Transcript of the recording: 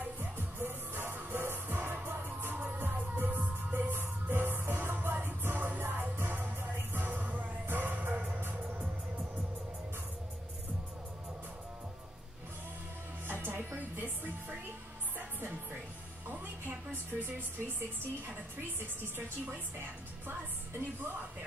A diaper this leak-free sets them free. Only Pampers Cruisers 360 have a 360 stretchy waistband, plus a new blowout barrier.